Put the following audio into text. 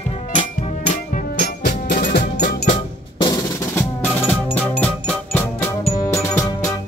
(no speech)